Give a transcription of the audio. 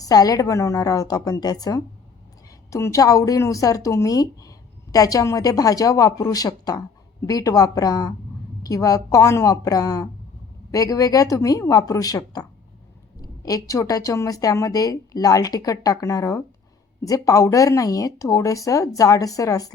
Salad बनवणार आहोत आपण त्याचं. तुमच्या आवडीनुसार तुम्ही त्याच्यामध्ये भाज्या वापरू शकता. बीट वापरा किंवा कॉर्न वापरा, वेगवेगळ्या तुम्ही वापरू शकता. एक छोटा चम्मच त्यामध्ये लाल तिखट टाकणार आहोत, जे पावडर नाही आहे, थोडंसं जाडसर असलं.